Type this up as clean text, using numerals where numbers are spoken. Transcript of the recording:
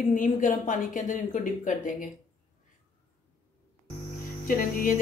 नीम गर्म पानी के अंदर इनको डिप कर देंगे। चलें जी, ये।